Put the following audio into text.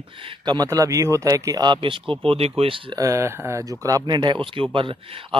का मतलब ये होता है कि आप इसको पौधे को इस जो क्रॉपलैंड है उसके ऊपर।